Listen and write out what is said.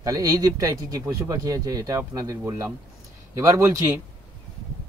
তাহলে এই দ্বীপটায় কী কী পশু পাখি আছে এটা আপনাদের বললাম। এবার বলছি।